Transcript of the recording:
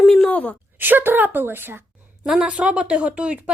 Терміново. Що трапилося? На нас роботи готують.